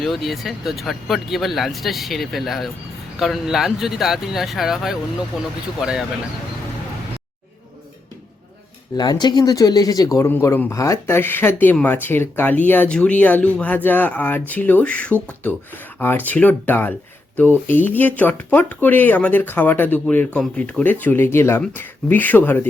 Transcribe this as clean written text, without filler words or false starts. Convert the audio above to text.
দিয়েছে। তো ঝটপট গিয়ে এবার লাঞ্চটা সেরে ফেলা হোক, কারণ লাঞ্চ যদি তাড়াতাড়ি না সারা হয় অন্য কোনো কিছু করা যাবে না। লাঞ্চে কিন্তু চলে এসেছে গরম গরম ভাত, তার সাথে মাছের কালিয়া, ঝুরি আলু ভাজা, আর ছিল শুক্তো, আর ছিল ডাল। তো এই দিয়ে চটপট করে আমাদের খাওয়াটা দুপুরের কমপ্লিট করে চলে গেলাম বিশ্বভারতী।